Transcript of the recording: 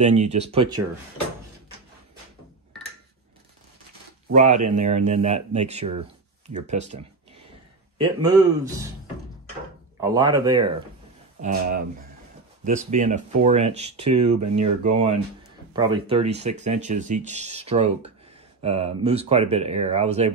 Then you just put your rod in there, and then that makes your piston. It moves a lot of air. This being a 4-inch tube, and you're going probably 36 inches each stroke, moves quite a bit of air. I was able